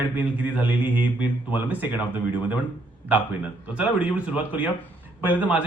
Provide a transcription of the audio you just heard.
Pen किती झालेली हे मी तुम्हाला second half the व्हिडिओमध्ये पण दाखवेन. तर चला, व्हिडिओची सुरुवात करूया. पहिले तर माझं.